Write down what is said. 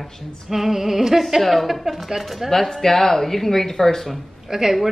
So let's go. You can read the first one. Okay, what